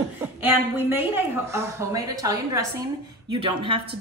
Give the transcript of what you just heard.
And we made a homemade Italian dressing. You don't have to